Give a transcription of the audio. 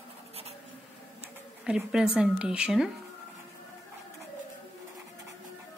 Representation.